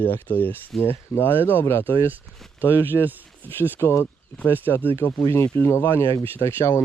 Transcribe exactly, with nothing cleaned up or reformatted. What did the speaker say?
Jak to jest, nie? No ale dobra, to jest, to już jest wszystko kwestia tylko później pilnowania, jakby się tak siało.